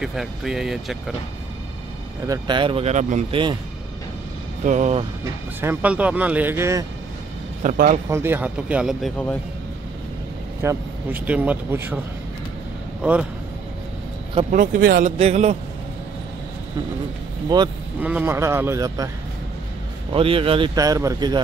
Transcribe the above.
Factory है, ये check करो, इधर टायर वगैरह बनते हैं। तो सैंपल तो अपना ले गए, तरपाल खोल दिए, हाथों की हालत देखो भाई, क्या पूछते हो मत पूछो। और कपड़ों की भी हालत देख लो, बहुत मतलब माड़ा हाल हो जाता है। और ये गाड़ी टायर भर के जा।